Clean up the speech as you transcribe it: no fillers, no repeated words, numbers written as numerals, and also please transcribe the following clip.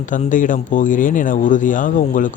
தந்தையிடம் போகிறேன் என உறுதியாக உங்களுக்கு.